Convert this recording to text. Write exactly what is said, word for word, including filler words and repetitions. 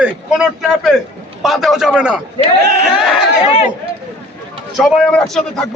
কোনো ট্র্যাপে পা দেওয়া যাবে না। সবাই আমরা একসাথে থাকবো।